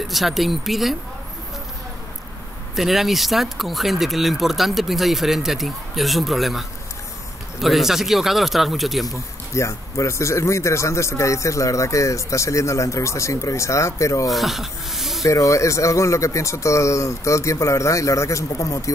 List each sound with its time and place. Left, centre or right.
0.0 s speech: centre
2.7 s speech: centre
7.6 s speech: centre
9.5 s speech: left
14.2 s speech: centre
15.2 s speech: left